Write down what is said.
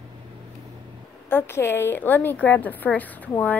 Okay, let me grab the first one.